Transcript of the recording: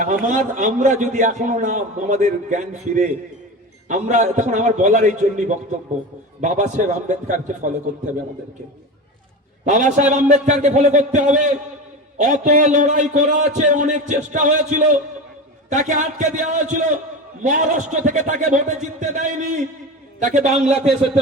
আমরা যদি এখনো না আমাদের জ্ঞান ফিরে, আমরা তখন আমার বলার এই জন্যই বক্তব্য, বাবা সাহেব আম্বেদকরকে ফলো করতে হবে আমাদেরকে, বাবা সাহেব আম্বেদকরকে ফলো করতে হবে। অত লড়াই করা আছে, অনেক চেষ্টা হয়েছিল, তাকে আটকে দেওয়া হয়েছিল, মহারাষ্ট্র থেকে তাকে ভোটে জিততে দেয়নি, তাকে বাংলাতে এসে।